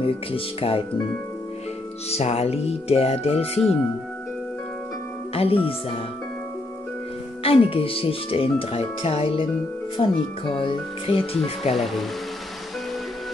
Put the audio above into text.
Möglichkeiten. Charlie der Delfin. Alisa. Eine Geschichte in 3 Teilen von Nicole Kreativgalerie.